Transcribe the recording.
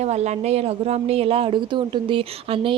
వాళ్ళ అన్నయ్య రఘురామ్ని ఇలా అడుగుతూ ఉంటుంది. అన్నయ్య.